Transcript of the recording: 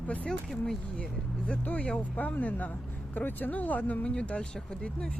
Посилки мої, зато я впевнена. Коротше, ну ладно, мені далі ходить. Ну.